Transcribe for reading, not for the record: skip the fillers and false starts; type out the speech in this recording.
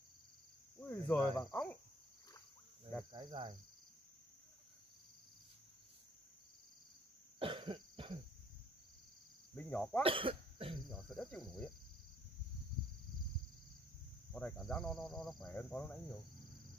Ui rồi vàng óng. Đẹp cái dài. Linh nhỏ quá. Linh nhỏ sợ rất chịu nổi ấy. Con này cảm giác nó khỏe hơn con lúc nãy nhiều.